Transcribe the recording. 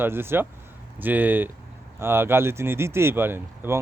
সার্জিসরা যে গালি তিনি দিতেই পারেন এবং।